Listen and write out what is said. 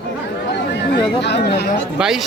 2000, 3000। 22।